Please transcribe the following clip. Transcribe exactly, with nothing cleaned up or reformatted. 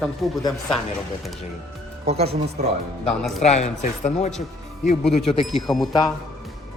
Станку будемо самі робити вже їх. Поки що настраюємо. Да, настраюємо цей станочок, і будуть отакі хомута.